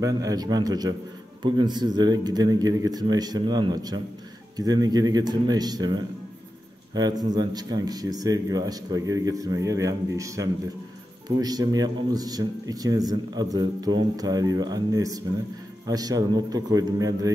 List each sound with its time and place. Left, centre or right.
0.0 s speech: centre